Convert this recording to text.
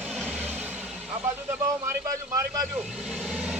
આ બાજુ દબાવો, મારી બાજુ, મારી બાજુ.